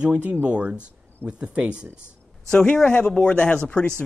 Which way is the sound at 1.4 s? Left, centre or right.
Right.